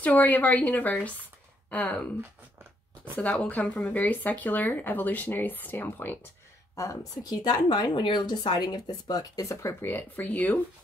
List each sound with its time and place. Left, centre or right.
0.0 s speech: centre
3.4 s speech: centre
6.7 s speech: left